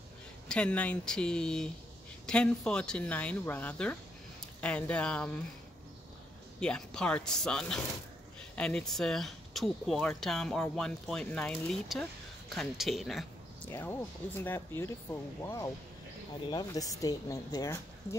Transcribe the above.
10.90, 10.49 rather, and yeah, PartSun, and it's a 2 quart or 1.9 liter container. Yeah, oh, isn't that beautiful? Wow, I love the statement there.